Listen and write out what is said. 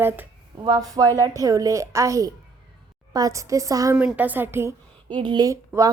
वाफवायला ठेवले आहे. 5 ते 6 मिनिटासाठी इडली.